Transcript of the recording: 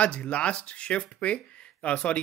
आज last shift पे, sorry.